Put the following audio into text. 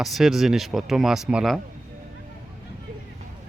মাছের জিনিসপত্র, মাছ মারা।